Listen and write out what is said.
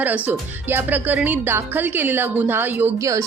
असून या प्रकरणी दाखल केलेला गुन्हा योग्य.